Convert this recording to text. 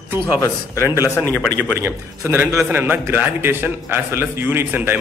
2 hours 2 lesson நீங்க படிக்க போறீங்க. ஸோ இந்த 2 லெசன் என்ன, gravitation as well as units and.